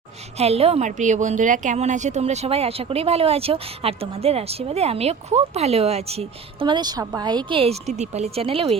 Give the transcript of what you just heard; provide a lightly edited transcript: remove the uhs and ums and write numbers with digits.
Hello আমার প্রিয় বন্ধুরা, কেমন আছো তোমরা সবাই? আশা করি ভালো আছো। আর তোমাদের আশীর্বাদে আমিও খুব ভালো আছি। তোমাদের সবাইকে এইচডি দীপালি চ্যানেলে।